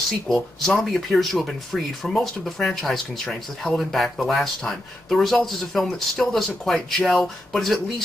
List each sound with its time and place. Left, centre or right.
0.3 s speech: centre